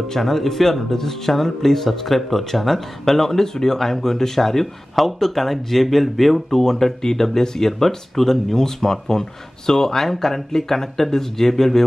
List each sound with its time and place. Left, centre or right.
0.1 s speech: centre